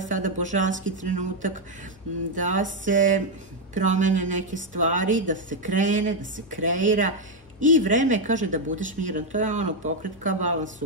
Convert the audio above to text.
Sada božanski trenutak da se promene neke stvari, da se krene, da se kreira i vreme, kaže, da budeš miran. To je ono, pokret ka balansu.